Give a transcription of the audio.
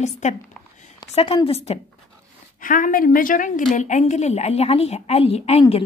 Step. Second step، هعمل measuring لل angle اللي قال لي عليها. قال لي angle.